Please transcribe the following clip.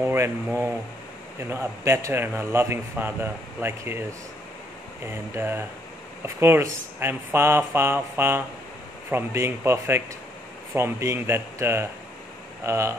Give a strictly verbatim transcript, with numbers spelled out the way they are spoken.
And more, you know, a better and a loving father like he is. And uh, of course, I'm far, far, far from being perfect, from being that uh, uh,